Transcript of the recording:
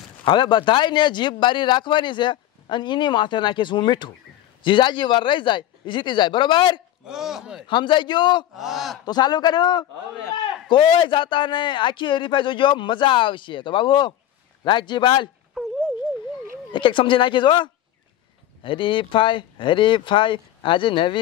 હવે બધાયને જીભ બારી રાખવાની છે અને એની માથે નાખીશ હું મીઠું. જીજાજી વાર રહી જાય એ જીતી જાય, બરોબર? સમજાઈ ગયું? તો ચાલુ કરું, કોઈ જાતા નહીં, આખી હરીફાઈ જોજો, મજા આવશે. તો બાબુ રાખ જીભ હાલ, એક એક સમજી નાખીશ હો. હરીફાઈ હરીફાઈ આજ નવી.